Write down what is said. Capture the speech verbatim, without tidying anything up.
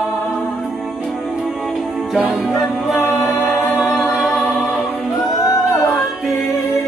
Janganlah khawatir.